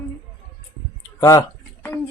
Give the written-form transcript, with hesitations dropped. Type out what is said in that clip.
का?